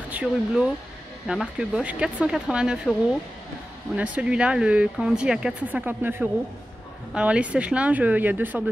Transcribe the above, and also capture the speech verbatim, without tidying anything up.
Arthur Hublot, la marque Bosch, quatre cent quatre-vingt-neuf euros. On a celui-là, le Candy, à quatre cent cinquante-neuf euros. Alors les sèche-linges, il y a deux sortes de